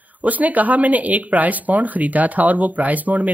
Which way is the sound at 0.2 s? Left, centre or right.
Right.